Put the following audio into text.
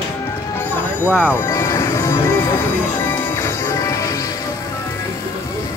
Wow.